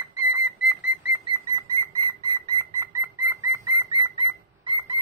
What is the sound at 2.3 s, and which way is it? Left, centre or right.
Bird, centre.